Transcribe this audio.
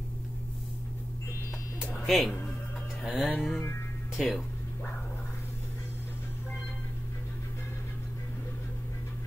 Okay, turn 2.